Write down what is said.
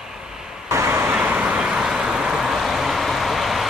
(no speech)